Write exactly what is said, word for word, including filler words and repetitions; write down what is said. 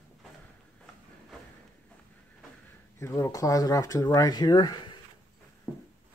Get a little closet off to the right here.